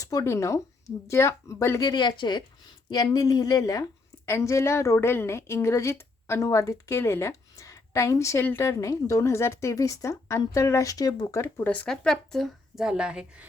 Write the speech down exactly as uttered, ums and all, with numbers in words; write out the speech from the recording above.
गोस्पोडिनोव, ज्या बल्गेरियाचे आहेत, यांनी लिहिलेल्या, अँजेला रोडेलने इंग्रजीत अनुवादित केलेल्या टाईम शेल्टरने दोन हजार तेवीसचा आंतरराष्ट्रीय बुकर पुरस्कार प्राप्त झाला आहे.